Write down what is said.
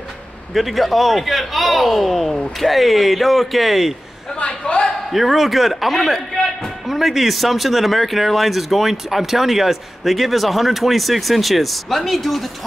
Good to go. Oh. Pretty good. Oh. Okay. Okay. Am I good? You're real good. I'm going to make the assumption that American Airlines is going to, I'm telling you guys, they give us 126 inches. Let me do the